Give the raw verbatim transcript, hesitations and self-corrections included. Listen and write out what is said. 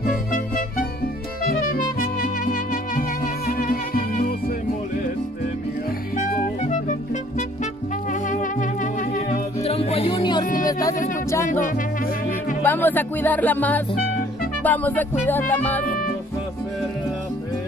No se moleste, mi amigo. Trompo Junior, si lo estás escuchando, vamos a cuidarla más. Vamos a cuidarla más. Vamos a hacerla.